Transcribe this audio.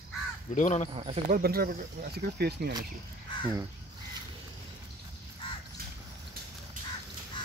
Video बनाना। हाँ, ऐसे बस बन रहा है, ऐसे कर फेस नहीं आना चाहिए। हाँ।